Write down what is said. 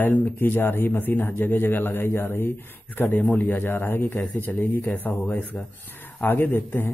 की जा रही, मशीन हर जगह जगह लगाई जा रही, इसका डेमो लिया जा रहा है कि कैसे चलेगी, कैसा होगा इसका। आगे देखते हैं।